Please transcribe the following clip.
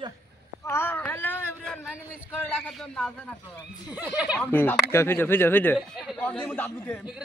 Hello everyone, my name is Korla Khatun Nazana. फिर।